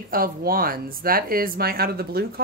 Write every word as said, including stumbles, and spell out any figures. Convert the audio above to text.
Of Wands. That is my out of the blue card.